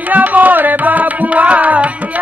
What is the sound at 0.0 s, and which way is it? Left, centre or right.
Tabla, right.